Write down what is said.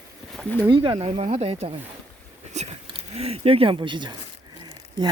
능이가 날만하다 했잖아요. 자, 여기 한번 보시죠.